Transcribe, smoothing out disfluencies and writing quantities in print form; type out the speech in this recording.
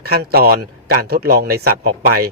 ขั้นตอนการทดลองในสัตว์ออกไป